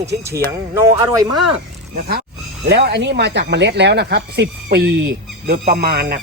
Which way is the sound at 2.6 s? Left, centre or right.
Right.